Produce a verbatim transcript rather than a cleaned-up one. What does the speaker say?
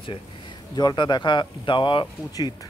জলটা দেখা দেওয়া উচিত।